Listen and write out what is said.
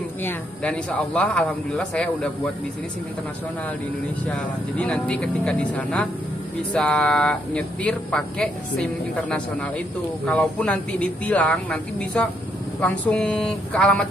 Ya. Dan insya Allah, alhamdulillah saya udah buat di sini SIM internasional di Indonesia. Jadi nanti ketika di sana bisa nyetir pakai SIM internasional itu. Kalaupun nanti ditilang, nanti bisa langsung ke alamat.